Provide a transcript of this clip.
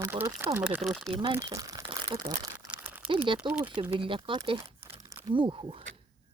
Порошка, може, трошки і менше. Отак. Це для того, щоб відлякати муху.